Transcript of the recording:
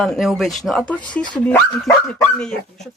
Необично, а то всі собі якісь не пойми які. Що.